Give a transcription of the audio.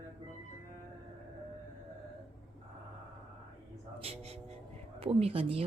뽀미가 네.